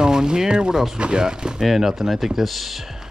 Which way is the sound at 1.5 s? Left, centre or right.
Centre.